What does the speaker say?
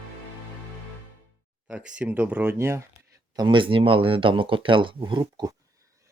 Так, всім доброго дня. Там ми знімали недавно котел в грубку.